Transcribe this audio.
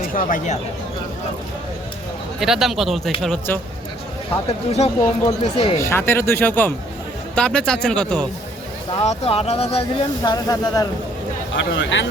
এটার দাম কত বলছে সর্বোচ্চ? 7-এর 200 কম বলতেছে। 7-এরও 200 কম। তো আপনি চাচ্ছেন কত? তা তো 8,000 চাইছিলেন, 7,500।